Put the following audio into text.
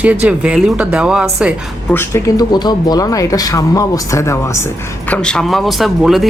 এর যে ভ্যালিউটা দেওয়া আছে, প্রশ্নে কিন্তু কোথাও বলা না এটা সাম্যাবস্থায় দেওয়া আছে, কারণ সাম্যাবস্থায় বলে দিলে।